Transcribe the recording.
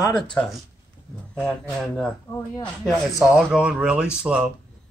Not a ton. And Oh, yeah. Yeah, it's all going really slow.